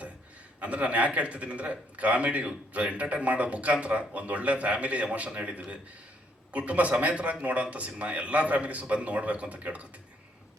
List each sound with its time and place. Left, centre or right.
0.6 s a man's voice: right